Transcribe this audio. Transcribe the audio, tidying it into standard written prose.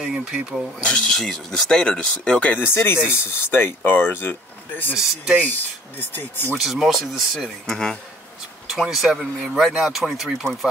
Million people. Jesus, the state or the okay, the city's the state, or is it the state? The state, which is mostly the city. Mm-hmm. 27, and right now 23.5.